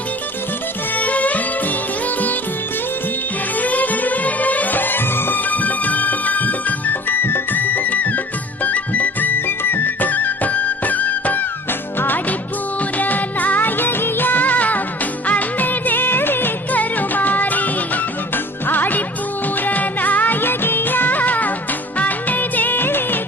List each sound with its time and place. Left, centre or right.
0.9 s music: left
3.6 s music: left
7.2 s music: left
9.5 s music: left
19.6 s music of bollywood: left
21.9 s music: left